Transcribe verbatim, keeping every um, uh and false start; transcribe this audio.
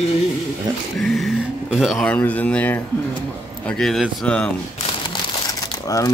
The arm is in there. Okay, let's um. I don't know.